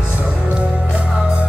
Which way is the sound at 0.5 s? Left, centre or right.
Right.